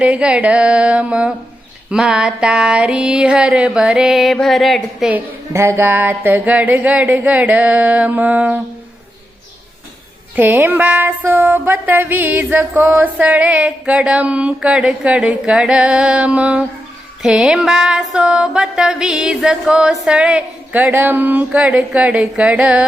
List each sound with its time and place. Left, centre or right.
0.0 s music: centre
5.1 s a sound: right
10.3 s music: right